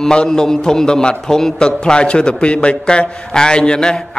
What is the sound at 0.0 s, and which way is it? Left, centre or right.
A man's voice, centre.